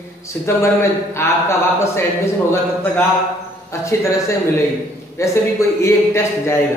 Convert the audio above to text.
सितंबर में आपका वापस से एडमिशन होगा, तब तक आप अच्छी तरह से मिलेगी। वैसे भी कोई एक टेस्ट जाएगा।